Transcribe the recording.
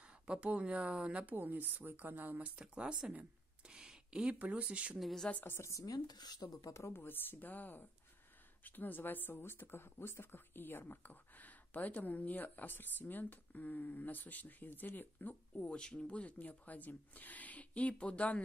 Наполнить свой канал мастер-классами. И плюс еще навязать ассортимент, чтобы попробовать себя, что называется, в выставках и ярмарках. Поэтому мне ассортимент носочных изделий, ну, очень будет необходим. И по данной